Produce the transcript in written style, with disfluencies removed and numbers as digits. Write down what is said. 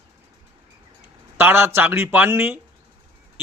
তারা চাকরি পাননি।